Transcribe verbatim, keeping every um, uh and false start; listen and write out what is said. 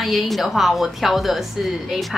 那眼影的话，我挑的是 A 盘。